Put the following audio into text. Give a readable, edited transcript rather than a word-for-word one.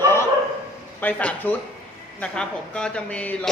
ล้อ ไป 3 ชุดนะครับผมก็จะมีล้อ